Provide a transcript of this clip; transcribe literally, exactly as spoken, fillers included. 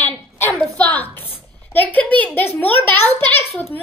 And Ember Fox. There could be, there's more battle packs with